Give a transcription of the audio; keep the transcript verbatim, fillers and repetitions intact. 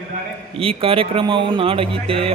ಈ ಕಾರ್ಯಕ್ರಮವು ನಾಡಗೀತೆ.